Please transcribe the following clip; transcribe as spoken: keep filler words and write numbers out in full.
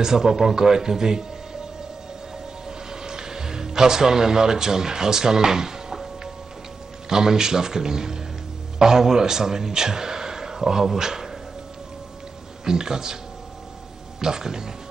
Հեսա պապան կհայտնվի։ Հասկանում եմ, Նարեկ ջան, հասկանում եմ։ Ամեն ինչ լավ կլինի։ Ահավոր այս ամեն ինչը, ահավոր։ Պինդ կաց։ Լավ կլինի։